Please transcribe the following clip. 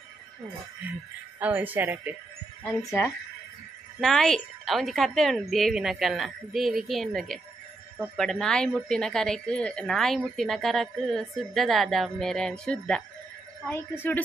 ಅವನ್ ಶರಟ್ ಅಂಚ ನಾಯಿ ಅವೊಂಜಿ ಕತೆ ಉಂಡು ದೇವಿನ ಕಲ್ನ ದೇವಿಗೆ ಎನ್ನುಗೆ ಪಪ್ಪಡ ನಾಯಿ ಮುಟ್ಟಿನ ಕರೆಕ್ ನಾಯಿ ಮುಟ್ಟಿನ ಕರಕ್ ಶುದ್ಧದಾದ ಮೇರೆ ಶುದ್ಧ ಐಕ್ ಸುಡು.